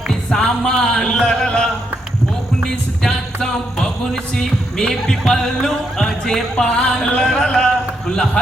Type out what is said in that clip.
सामान. फोकनीस त्याचा बघूनशी मी पल्लू अजे पान.